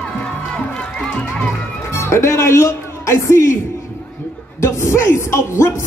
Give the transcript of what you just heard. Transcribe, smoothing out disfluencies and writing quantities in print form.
And then I look, I see the face of Rip.